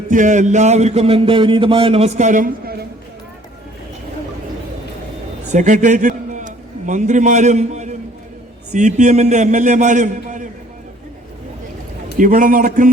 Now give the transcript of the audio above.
എല്ലാവർക്കും എന്റെ വിനീതമായ നമസ്കാരം. സെക്രട്ടേറിയറ്റ് മന്ത്രിമാരും CPM-ന്റെ MLA-മാരും ഇവിടെ നടക്കുന്ന.